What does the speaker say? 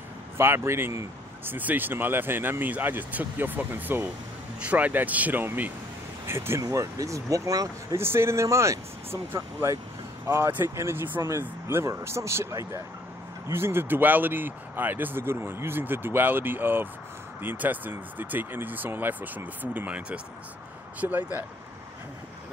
Vibrating sensation in my left hand. That means I just took your fucking soul. You tried that shit on me. It didn't work. They just walk around. They just say it in their minds. Some kind like, take energy from his liver or some shit like that. Using the duality. All right, this is a good one. Using the duality of the intestines, they take energy, soul, and life force from the food in my intestines. Shit like that.